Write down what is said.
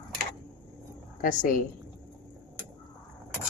Kasi,